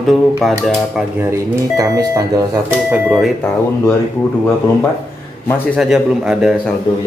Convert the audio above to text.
Pada pagi hari ini, Kamis tanggal 1 Februari tahun 2024, masih saja belum ada saldo.